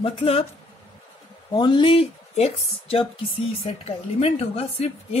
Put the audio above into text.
मतलब only x जब किसी सेट का एलिमेंट होगा, सिर्फ